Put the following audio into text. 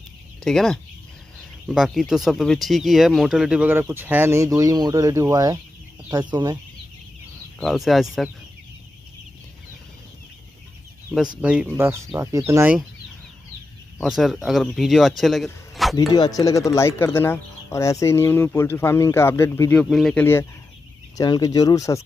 ठीक है ना। बाकी तो सब अभी ठीक ही है, मोर्टेलिटी वगैरह कुछ है नहीं, 2 ही मोर्टेलिटी हुआ है 2800 में कल से आज तक। बस भाई बस बाकी इतना ही। और सर अगर वीडियो अच्छे लगे तो लाइक कर देना, और ऐसे ही new new poultry farming का अपडेट वीडियो मिलने के लिए चैनल को ज़रूर सब्सक्राइब।